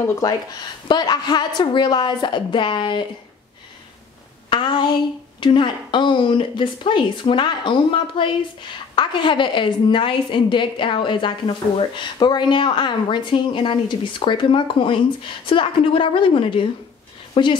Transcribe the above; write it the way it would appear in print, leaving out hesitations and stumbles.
Look like. But I had to realize that I do not own this place. When I own my place, I can have it as nice and decked out as I can afford. But right now I am renting and I need to be scraping my coins so that I can do what I really want to do, which is